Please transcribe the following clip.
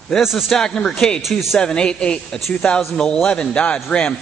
This is stock number K2788, a 2011 Dodge Ram.